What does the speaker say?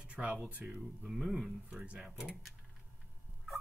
To travel to the moon, for example.